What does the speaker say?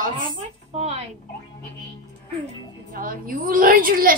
Fine. No, you learned your lesson.